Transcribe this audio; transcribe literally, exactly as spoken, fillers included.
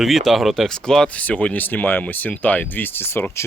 Привіт, Агротех Склад. Сьогодні знімаємо Сінтай двісті сорок чотири.